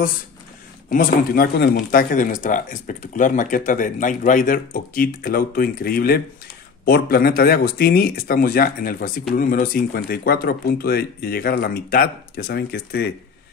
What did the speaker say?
Vamos a continuar con el montaje de nuestra espectacular maqueta de Knight Rider o KITT, el auto increíble, por Planeta de Agostini. Estamos ya en el fascículo número 54, a punto de llegar a la mitad. Ya saben que este